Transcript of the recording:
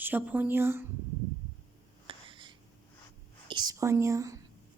Japonya, İspanya.